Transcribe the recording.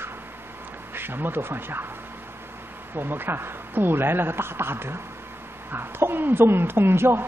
什么都放下了。我们看古来那个大大德，啊，通宗通教。